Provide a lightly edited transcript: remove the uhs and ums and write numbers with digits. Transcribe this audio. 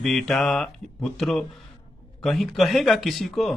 बेटा, पुत्र कहीं कहेगा किसी को?